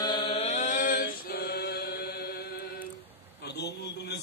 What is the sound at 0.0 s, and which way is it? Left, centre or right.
Chant, centre.